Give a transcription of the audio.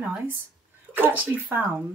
Nice. I actually found